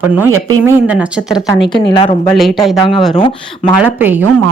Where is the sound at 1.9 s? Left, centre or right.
Centre.